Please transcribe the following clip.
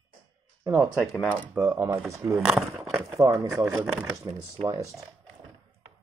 And I'll take them out, but I might just glue them in. The fire missiles doesn't interest me in the slightest.